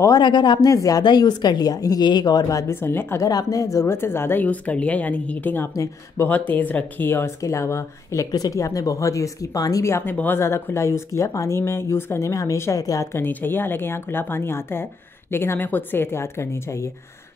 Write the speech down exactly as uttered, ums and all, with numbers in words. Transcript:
और अगर आपने ज़्यादा यूज़ कर लिया, ये एक और बात भी सुन लें, अगर आपने ज़रूरत से ज़्यादा यूज़ कर लिया, यानी हीटिंग आपने बहुत तेज़ रखी और उसके अलावा इलेक्ट्रिसिटी आपने बहुत यूज़ की, पानी भी आपने बहुत ज़्यादा खुला यूज़ किया, पानी में यूज़ करने में हमेशा एहतियात करनी चाहिए, हालांकि यहाँ खुला पानी आता है लेकिन हमें ख़ुद से एहतियात करनी चाहिए।